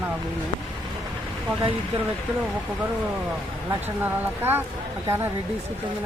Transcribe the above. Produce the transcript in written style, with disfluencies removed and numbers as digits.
భూమి ఒక ఇద్దరు వ్యక్తులు ఒక్కొక్కరు 1.5 లక్ష లెక్క ఒక రెడ్డిస్కి చెందిన.